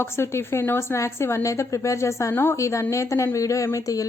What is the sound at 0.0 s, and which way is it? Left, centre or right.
A woman's voice, left.